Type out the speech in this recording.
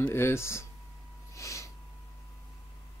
Is.